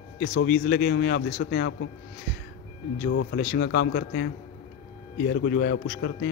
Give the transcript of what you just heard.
SOVs लगे हुए हैं, आप देख सकते हैं आपको, जो फ्लशिंग का काम करते हैं, एयर को जो है पुश करते हैं।